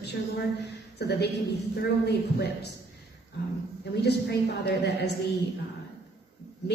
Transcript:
Lord, so that they can be thoroughly equipped. And we just pray, Father, that as we